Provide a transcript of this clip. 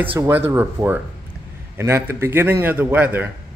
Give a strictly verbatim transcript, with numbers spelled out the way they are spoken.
It's a weather report, and at the beginning of the weather,